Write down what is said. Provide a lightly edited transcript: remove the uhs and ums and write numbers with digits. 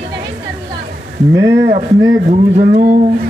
मैं अपने गुरुजनों।